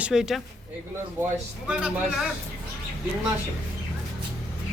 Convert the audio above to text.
আসবে এটা? এগুলোর বয়স 3 মাস, 3 মাস।